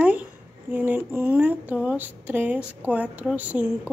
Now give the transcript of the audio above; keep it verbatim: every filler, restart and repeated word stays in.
Vienen una, dos, tres, cuatro, cinco.